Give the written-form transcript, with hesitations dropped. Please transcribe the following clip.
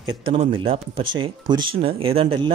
എത്തണമെന്നില്ല. പക്ഷേ പുരുഷന് ഏതാണ്ട് എല്ലാ